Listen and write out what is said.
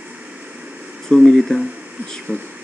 Suomi Lita.